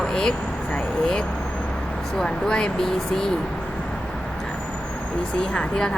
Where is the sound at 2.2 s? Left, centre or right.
Centre.